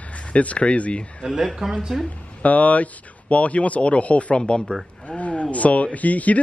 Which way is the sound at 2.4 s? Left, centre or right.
Left.